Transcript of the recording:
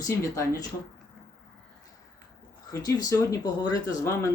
Всім вітаннячко. Хотів сьогодні поговорити з вами.